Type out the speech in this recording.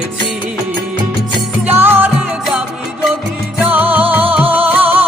যারে যাবি যদি যা।